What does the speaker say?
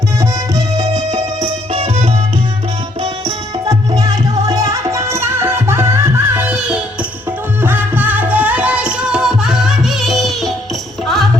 सपन्या डोळ्याचा राधाबाई, तुम्हा काजळ शोभा देई.